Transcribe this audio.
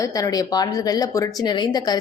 தன்னுடைய பாடல்களில் புரட்சி நிறைந்த